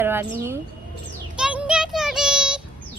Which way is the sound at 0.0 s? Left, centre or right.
Centre.